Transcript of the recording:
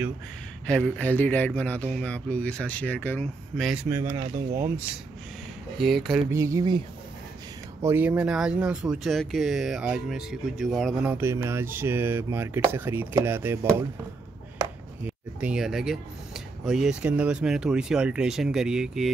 जो healthy diet बनाता हूँ मैं आप लोगों के साथ शेयर करूँ। मैं इसमें बनाता हूँ वॉर्म्स, ये कल भीगी भी, और ये मैंने आज ना सोचा कि आज मैं इसकी कुछ जुगाड़ बनाऊँ, तो ये मैं आज मार्केट से ख़रीद के लाता है बाउल। ये देखते हैं ये अलग है, और ये इसके अंदर बस मैंने थोड़ी सी अल्ट्रेशन करी है कि।